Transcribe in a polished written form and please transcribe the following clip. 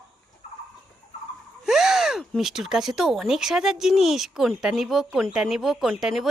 মিষ্টুর কাছে তো অনেক সাজার জিনিস, কোনটা নিব কোনটা নিব কোনটা নিব।